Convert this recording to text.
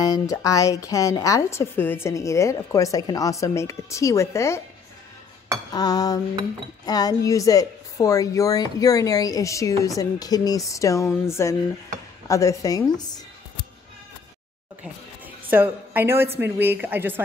And I can add it to foods and eat it. Of course, I can also make a tea with it and use it for urinary issues and kidney stones and other things. Okay, so I know it's midweek. I just